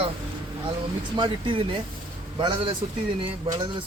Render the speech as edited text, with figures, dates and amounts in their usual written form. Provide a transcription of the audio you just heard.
ಅಲ್ಲಿ ಮಿಕ್ಸ್ ಮಾಡಿ ಇಟ್ಟಿದ್ದೀನಿ, ಬಾಳೆದೆಲೆ ಸುತ್ತಿದ್ದೀನಿ, ಬಾಳೆದೆಲೆ.